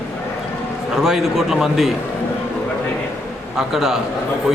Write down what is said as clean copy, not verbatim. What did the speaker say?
65 కోట్ల మంది అక్కడ.